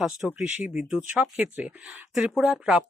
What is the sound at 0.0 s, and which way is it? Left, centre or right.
Speech, centre.